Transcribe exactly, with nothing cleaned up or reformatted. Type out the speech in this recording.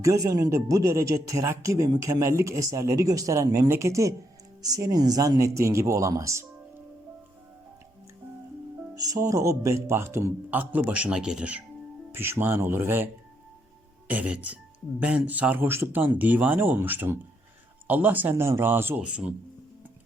Göz önünde bu derece terakki ve mükemmellik eserleri gösteren memleketi senin zannettiğin gibi olamaz. Sonra o bedbahtın aklı başına gelir, pişman olur ve evet, ben sarhoşluktan divane olmuştum. Allah senden razı olsun.